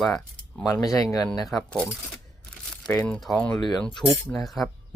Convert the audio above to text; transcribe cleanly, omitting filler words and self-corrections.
ว่ามันไม่ใช่เงินนะครับผม เป็นทองเหลืองชุบนะครับ